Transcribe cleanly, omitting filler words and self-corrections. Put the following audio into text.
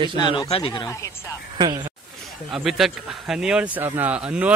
इतना अनोखा दिख रहा हूँ। अभी तक हनी और अपना अन्नू।